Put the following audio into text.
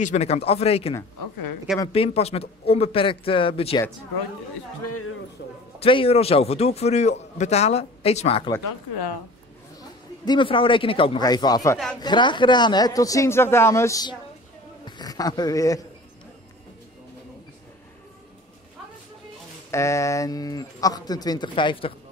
Ben ik aan het afrekenen. Oké. Ik heb een pinpas met onbeperkt budget. Broodje is €2 zo. €2 zoveel. Doe ik voor u betalen. Eet smakelijk. Dank u wel. Die mevrouw reken ik ook nog even af. Graag gedaan, hè. Tot ziens, dag dames. Gaan we weer. En 28,50.